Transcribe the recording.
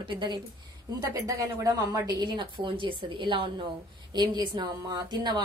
పెద్దగా అయిపోయి ఇంత పెద్దగైనా కూడా మా అమ్మ డైలీ నాకు ఫోన్ చేస్తుంది, ఎలా ఉన్నావు, ఏం చేసినావు అమ్మ, తిన్నావా?